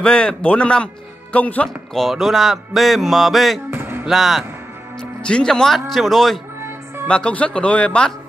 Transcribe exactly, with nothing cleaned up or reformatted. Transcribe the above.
vê bốn năm năm. Công suất của đôi loa bê em bê là chín trăm oát trên một đôi và công suất của đôi bass.